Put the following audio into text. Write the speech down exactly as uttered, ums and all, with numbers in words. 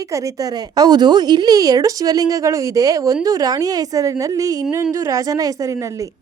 ಕರೀತಾರೆ. ಹೌದು, ಇಲ್ಲಿ ಎರಡು ಶಿವಲಿಂಗಗಳು ಇದೆ. ಒಂದು ರಾಣಿಯ ಹೆಸರಿನಲ್ಲಿ, ಇನ್ನೊಂದು ರಾಜನ ಹೆಸರಿನಲ್ಲಿ.